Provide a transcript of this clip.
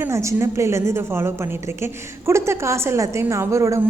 நான் சின்ன பிள்ளையிலேருந்து இதை ஃபாலோ பண்ணிகிட்ருக்கேன். கொடுத்த காசு எல்லாத்தையும் நான் அவரோட.